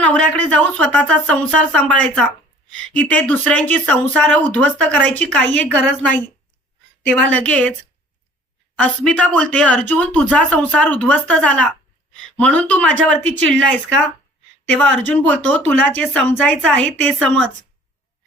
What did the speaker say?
नवऱ्याकडे जाऊन स्वतःचा संसार सांभाळायचा. इथे दुसऱ्यांची संसार उद्ध्वस्त करायची काही एक गरज नाही. तेव्हा लगेच अस्मिता बोलते, अर्जुन, तुझा संसार उद्ध्वस्त झाला म्हणून तू माझ्यावरती चिडलायस का? तेव्हा अर्जुन बोलतो, तुला जे समजायचं आहे ते समज.